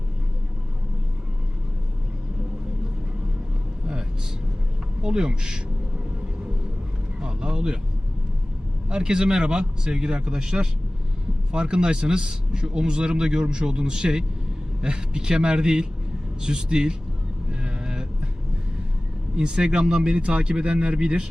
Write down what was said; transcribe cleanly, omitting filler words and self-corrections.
Evet. Oluyormuş. Vallahi oluyor. Herkese merhaba sevgili arkadaşlar. Farkındaysanız şu omuzlarımda görmüş olduğunuz şey bir kemer değil, süs değil. Instagram'dan beni takip edenler bilir.